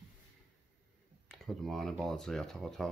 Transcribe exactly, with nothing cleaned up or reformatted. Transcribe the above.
Kodmani balaca yataq otağı.